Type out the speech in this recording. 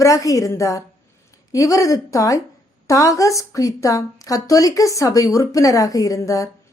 இருந்தார். இவரது தாய் தாகஸ் குய்தா கத்தோலிக்க சபை உறுப்பினராக இருந்தார்.